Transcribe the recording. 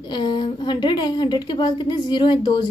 100 है, 100 के बाद कितने ज़ीरो हैं, 2।